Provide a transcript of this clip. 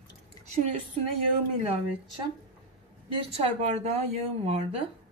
Şimdi üstüne yağımı ilave edeceğim. Bir çay bardağı yağım vardı.